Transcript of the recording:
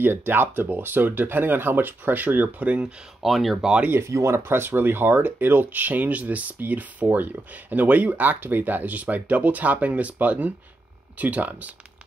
Adaptable. So depending on how much pressure you're putting on your body, if you want to press really hard, it'll change the speed for you. And the way you activate that is just by double tapping this button 2 times.